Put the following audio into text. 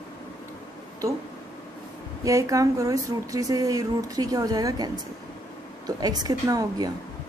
तो या एक काम करो, इस √3 से ये √3 क्या हो जाएगा, कैंसिल। तो x कितना हो गया?